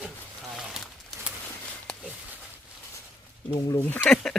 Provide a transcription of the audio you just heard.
ลุงลุง